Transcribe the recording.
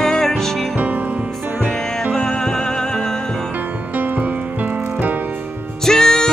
Cherish you forever. To